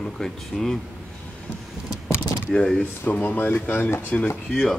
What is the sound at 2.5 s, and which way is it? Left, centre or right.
Speech, centre.